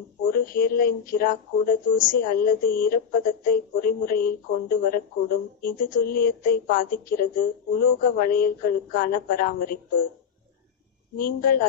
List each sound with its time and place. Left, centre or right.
0.2 s speech: left
11.1 s speech: left